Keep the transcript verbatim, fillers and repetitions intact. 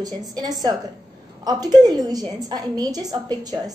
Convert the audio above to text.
Illusions in a circle. Optical illusions are images or pictures.